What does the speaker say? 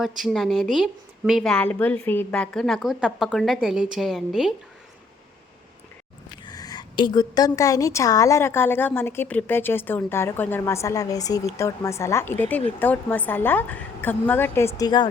వచ్చిందనేది మీ valuable feedback నాకు తప్పకుండా తెలియచేయండి. ఈ గుత్తొంకాయని చాలా రకాలుగా మనకి ప్రిపేర్ చేస్తూ ఉంటారు. కొందరు మసాలా వేసి, వితౌట్ మసాలా. ఇదైతే వితౌట్ మసాలా కమ్మగా టేస్టీగా.